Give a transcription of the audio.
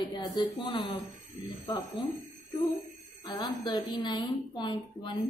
அதுக்கும் நம்ம பார்ப்போம். 2, அதான் 39.1.